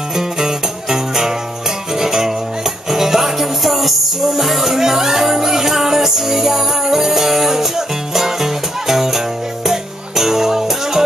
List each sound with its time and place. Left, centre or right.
0.1 s music: centre